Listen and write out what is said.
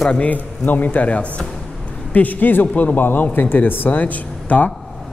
Para mim, não me interessa. Pesquise o plano balão, que é interessante, tá?